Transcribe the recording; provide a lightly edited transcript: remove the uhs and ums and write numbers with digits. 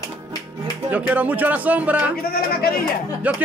Yo quiero mucho la sombra. Quítate la mascarilla. Yo quiero.